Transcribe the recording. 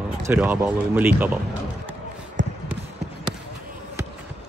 tørre å ha ball, og vi må like å ha ball.